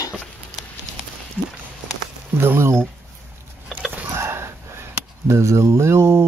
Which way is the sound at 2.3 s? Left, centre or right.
Right.